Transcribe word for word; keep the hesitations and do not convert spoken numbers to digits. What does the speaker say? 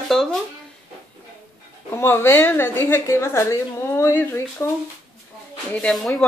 Todo. Como ven, les dije que iba a salir muy rico. Miren, muy bonito.